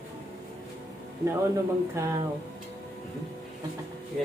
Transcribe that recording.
Naunu man kaw?